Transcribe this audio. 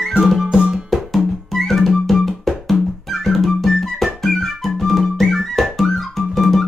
(no speech)